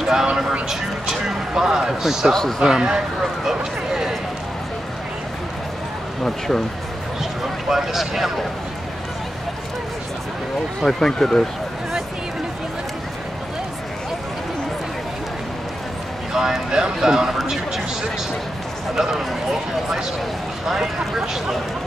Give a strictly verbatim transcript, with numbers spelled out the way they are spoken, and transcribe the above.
Bow number two two five, I think this is them. Niagara Boat A. Not sure. Stroked by Miss Campbell. I think it is. Even if you look at the list, it, it didn't say your name. Behind them, bow number two two six, another local high school, Pine Richland.